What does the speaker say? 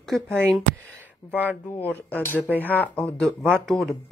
Cup heen, waardoor de pH, waardoor de